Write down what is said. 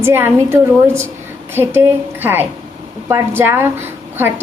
যে আমি তো রোজ খেটে খাই, যা খাটি।